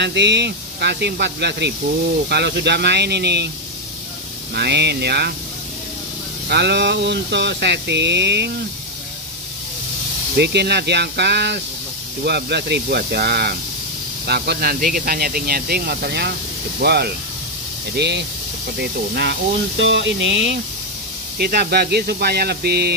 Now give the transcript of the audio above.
Nanti kasih 14.000 kalau sudah main ini. Main ya. Kalau untuk setting bikinlah di angka 12.000 aja. Takut nanti kita nyeting-nyeting motornya jebol. Jadi seperti itu. Nah, untuk ini kita bagi supaya lebih.